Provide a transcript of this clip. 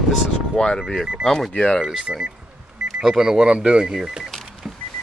This is quite a vehicle. I'm gonna get out of this thing. Hope I know what I'm doing here.